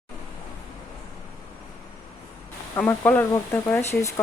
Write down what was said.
আমার কলার ভর্তা করা শেষ।